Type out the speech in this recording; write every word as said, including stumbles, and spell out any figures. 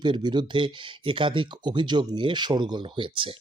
বিরুদ্ধে একাধিক অভিযোগ নিয়ে শোরগোল হয়েছে।